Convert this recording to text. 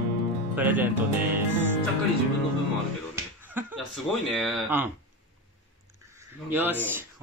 プレゼントです。ちゃっかり自分の分もあるけどね。いや、すごいね。うん。よし。